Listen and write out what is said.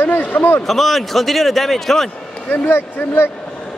Damage, come on. Come on, continue the damage, come on. Same leg, same leg.